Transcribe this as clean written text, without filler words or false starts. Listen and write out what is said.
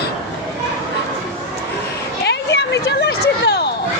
এই যে আমি চলে আসছি তো।